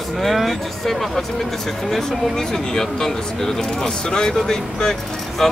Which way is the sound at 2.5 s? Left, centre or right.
Centre.